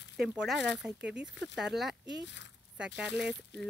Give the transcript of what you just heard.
Temporadas hay que disfrutarla y sacarles